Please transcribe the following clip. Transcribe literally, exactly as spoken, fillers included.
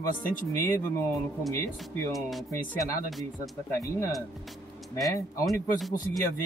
Bastante medo no, no começo, porque eu não conhecia nada de Santa Catarina, né? A única coisa que eu conseguia ver